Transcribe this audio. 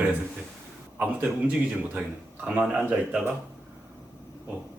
했을 때 아무 때나 움직이지 못하겠는, 가만히 앉아 있다가.